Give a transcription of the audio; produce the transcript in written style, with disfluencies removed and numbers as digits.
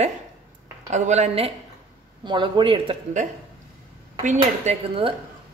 അതുപോലെ തന്നെ മുളക് പൊടി എടുത്തിട്ടുണ്ട്. പിന്നെ എടുത്തേക്കുന്നത്